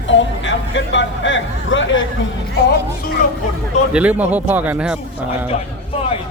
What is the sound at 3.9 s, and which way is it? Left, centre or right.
A man's voice, centre.